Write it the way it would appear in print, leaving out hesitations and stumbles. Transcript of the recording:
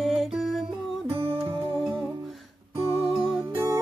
るもの。この。